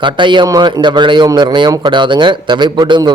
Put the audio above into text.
கட்டாயமாக இந்த விலையும் நிர்ணயம் கிடையாதுங்க. தேவைப்படும்.